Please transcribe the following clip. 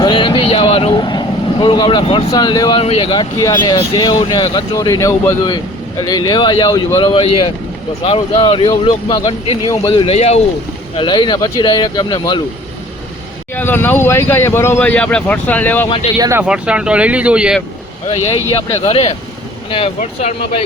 ઘરે નથી જવાનું, થોડુંક આપણે ફરસાણ લેવાનું છે, ગાંઠિયા ને સેવ ને કચોરી ને એવું બધું, એટલે એ લેવા જાવું છે, બરોબર છે. તો સારું, ચાલો રિયો બ્લોકમાં કન્ટિન્યુ બધું લઈ આવું, લઈને પછી ડાયરેક્ટ એમને મળું. ત્યાં તો 9 વાગ્યા છે, બરોબર છે. આપણે ફરસાણ લેવા માટે ગયા હતા, ફરસાણ તો લઈ લીધું છે. હવે જઈ ગયા આપણે ઘરે અને ફરસાણમાં ભાઈ.